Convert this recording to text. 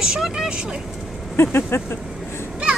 Shot Ashley.